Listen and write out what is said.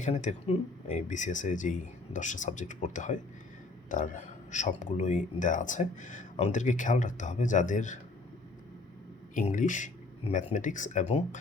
এখানে দেখুন, এই বিসিএসে যেই 10টা সাবজেক্ট পড়তে হয় তার সবগুলোই দেওয়া আছে। আমাদেরকে খেয়াল রাখতে হবে যাদের ইংলিশ, ম্যাথমেটিক্স এবং